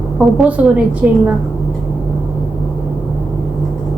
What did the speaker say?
Pakuposa kwenechenga.